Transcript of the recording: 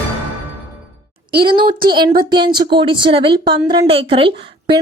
285 കോടി ചെലവിൽ 12 ഏക്കറിൽ.